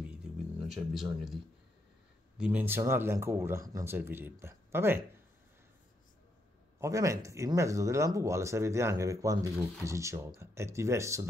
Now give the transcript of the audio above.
Video, quindi non c'è bisogno di menzionarli ancora, non servirebbe. Va bene? Ovviamente il metodo dell'ambiguale sapete anche per quanti colpi si gioca, è diverso.